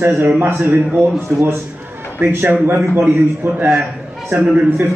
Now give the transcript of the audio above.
Are a massive importance to us. Big shout to everybody who's put 750.